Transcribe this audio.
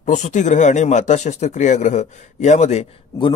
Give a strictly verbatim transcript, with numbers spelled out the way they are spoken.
प्रसूतीगृह आणि माता शस्त्रक्रियागृह यामध्ये गुण.